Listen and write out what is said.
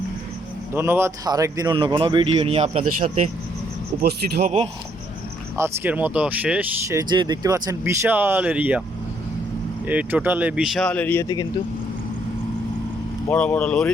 ধন্যবাদ। আরেকদিন অন্য কোনো ভিডিও নিয়ে আপনাদের সাথে উপস্থিত হব। আজকের মতো শেষ। এই যে দেখতে পাচ্ছেন বিশাল এরিয়া, এই টোটাল এই বিশাল এরিয়াতে কিন্তু বড় বড় লরি।